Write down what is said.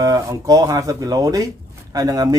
អង្ករ50គីឡូនេះហើយនឹង។